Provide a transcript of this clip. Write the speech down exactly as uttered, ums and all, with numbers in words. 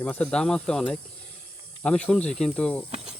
এই মাছের দাম আছে অনেক, আমি শুনছি, কিন্তু।